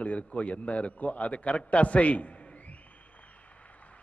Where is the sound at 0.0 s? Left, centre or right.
Left.